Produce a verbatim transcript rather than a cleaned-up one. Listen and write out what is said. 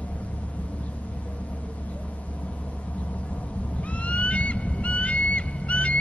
(no speech)